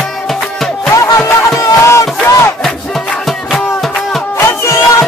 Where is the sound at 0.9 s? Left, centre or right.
Left.